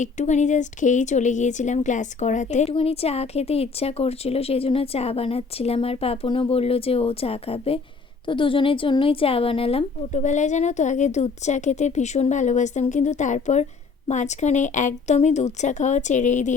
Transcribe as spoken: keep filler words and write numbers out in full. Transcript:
একটুখানি জাস্ট খেয়েই চলে গিয়েছিলাম ক্লাস করাতে। একটুখানি চা খেতে ইচ্ছা করছিল, সেই জন্য চা বানাচ্ছিলাম। আর পাপনও বললো যে ও চা খাবে, তো দুজনের জন্যই চা বানালাম। ছোটোবেলায় জানো তো আগে দুধ চা খেতে ভীষণ ভালোবাসতাম, কিন্তু তারপর মাঝখানে একদমই দুধ চা খাওয়া ছেড়েই দিই।